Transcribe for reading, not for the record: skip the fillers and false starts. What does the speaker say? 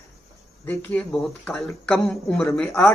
देखिए, बहुत काल कम उम्र में,